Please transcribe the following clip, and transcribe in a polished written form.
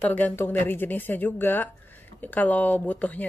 Tergantung dari jenisnya juga. Kalau butuhnya.